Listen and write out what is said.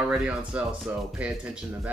Already on sale, so pay attention to that.